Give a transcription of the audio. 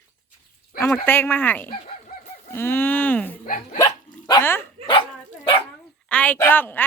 เอาหมักแตงมาให้ ฮะ ไอ้กล้อง